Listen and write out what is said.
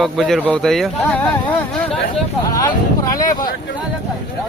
બજાર ભાવ થાય.